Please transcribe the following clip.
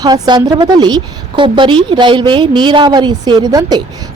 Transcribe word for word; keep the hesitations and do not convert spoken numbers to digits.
ಸಂದರ್ಭದಲ್ಲಿ ಕೊಬ್ಬರಿ, ರೈಲ್ವೆ, ನೀರಾವರಿ ಸೇರಿದಂತೆ.